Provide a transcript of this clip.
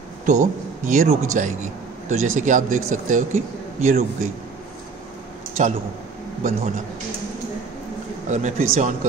तो ये रुक जाएगी। तो जैसे कि आप देख सकते हो कि ये रुक गई, चालू हो बंद होना। अगर मैं फिर से ऑन